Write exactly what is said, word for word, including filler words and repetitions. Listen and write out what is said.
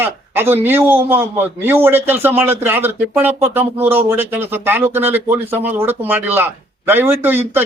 ಅದು ನೀವು ಮ- ಮ- ನೀವು ಒಡೆ ಕೆಲಸ ಮಾಡತ್ರಿ. ಆದ್ರೆ ತಿಪ್ಪಣ್ಣಪ್ಪ ಕಮಕನೂರ್ ಅವ್ರು ಒಡೆ ಕೆಲಸ ತಾಲೂಕಿನಲ್ಲಿ ಕೋಲಿ ಸಮಾಜ ಒಡಕು ಮಾಡಿಲ್ಲ. ದಯವಿಟ್ಟು ಇಂಥ.